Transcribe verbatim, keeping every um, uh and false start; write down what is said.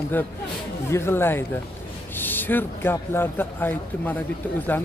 Deb yig'laydi. Shir gaplarni aytib, mana bu yerda o'zlarini.